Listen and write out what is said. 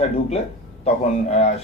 ঢুকলে তখন।